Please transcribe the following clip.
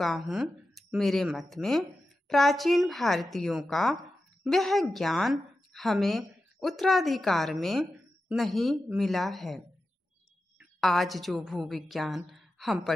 हूँ। मेरे मत में प्राचीन भारतीयों का वह ज्ञान हमें उत्तराधिकार में नहीं मिला है। आज जो भूविज्ञान हम।